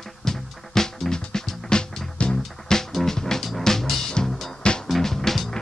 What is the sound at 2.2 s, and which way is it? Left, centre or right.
Music, left.